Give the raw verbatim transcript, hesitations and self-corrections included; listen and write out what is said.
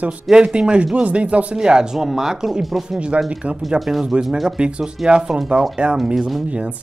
E ele tem mais duas lentes auxiliares, uma macro e profundidade de campo de apenas dois megapixels, e a frontal é a mesma de antes.